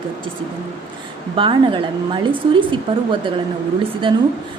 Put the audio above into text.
ಗರ್ಜಿಸಿದನು. ಬಾಣಗಳ ಮಳೆ ಸುರಿಸಿ ಪರ್ವತಗಳನ್ನು ಉರುಳಿಸಿದನು.